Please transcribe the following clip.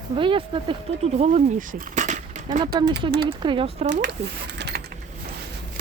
Вияснити, хто тут головніший. Я, напевне, сьогодні відкрию австралорпів.